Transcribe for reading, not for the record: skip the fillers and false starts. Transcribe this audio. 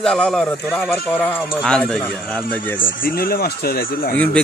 জ্বালা হলো রে, তোরা আবার করা। আন্দাজিয়া, আন্দাজিয়া কর। দিন হইলে মাস্টার, রাইত হইলে।